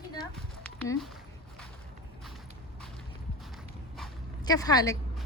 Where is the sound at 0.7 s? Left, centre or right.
Centre.